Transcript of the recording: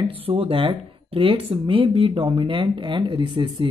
So that traits may be dominant and recessive.